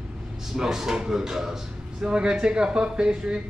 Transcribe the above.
Smells so good, guys. So we're going to take our puff pastry.